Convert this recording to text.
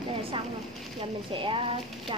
Đây là xong rồi. Giờ mình sẽ.